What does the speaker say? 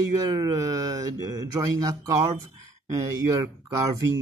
You are drawing a curve, you are curving.